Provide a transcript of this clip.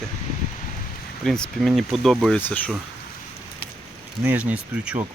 В принципі, мені подобається, що нижній стрючок.